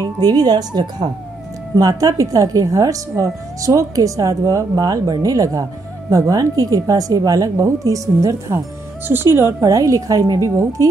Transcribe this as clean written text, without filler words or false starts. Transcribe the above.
देवीदास रखा। माता पिता के हर्ष और शोक के साथ वह बाल बढ़ने लगा। भगवान की कृपा से बालक बहुत ही सुंदर था, सुशील और पढ़ाई लिखाई में भी बहुत ही।